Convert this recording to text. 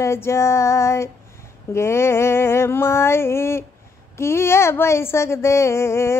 जाय गे माई, किए बैसक दे।